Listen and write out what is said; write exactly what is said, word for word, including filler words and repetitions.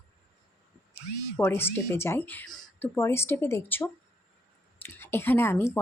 পরের স্টেপে যাই। তো পরের স্টেপে দেখছো, এখানে আমি।